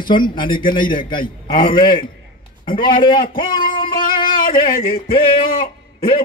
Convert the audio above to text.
Na nĩ ngeneire Ngai. Amen. Andũ arĩa akũrũ mayage gĩtĩo.